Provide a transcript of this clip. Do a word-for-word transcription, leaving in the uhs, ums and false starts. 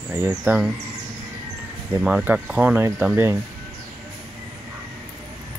Ahí están. De marca Conair también.